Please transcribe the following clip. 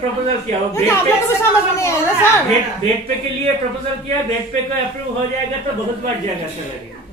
Proposal किया वो grade pay. आप लोग को भी समझ में नहीं आया ना sir. Grade pay के लिए प्रपोजल किया, ग्रेड पे को अप्रूव हो जाएगा तो बहुत बढ़ जाएगा सैलरी।